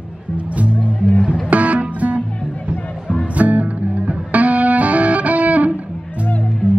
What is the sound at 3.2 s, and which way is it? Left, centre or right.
Music, right.